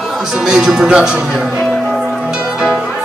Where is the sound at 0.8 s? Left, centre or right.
Centre.